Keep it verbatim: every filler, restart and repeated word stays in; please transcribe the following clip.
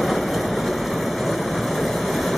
(no speech)